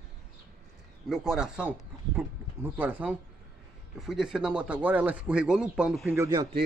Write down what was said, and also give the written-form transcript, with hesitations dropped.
Meu coração. Eu fui descer na moto agora, ela escorregou no pano do pneu dianteiro.